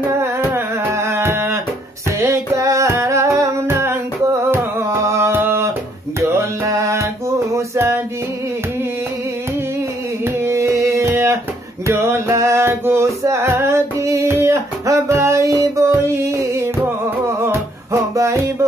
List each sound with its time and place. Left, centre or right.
0.6 s music: right
3.6 s humming: right
4.7 s music: right
10.2 s music: right
13.5 s singing: right
17.3 s music: right